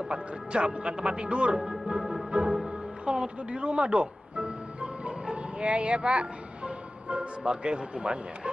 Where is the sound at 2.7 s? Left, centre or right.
Right.